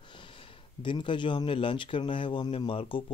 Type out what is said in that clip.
दिन का जो हमने लंच करना है वो हमने मार्को।